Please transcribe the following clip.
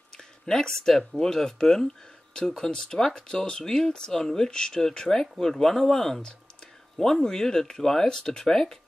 Next step would have been to construct those wheels on which the track would run around. One wheel that drives the track.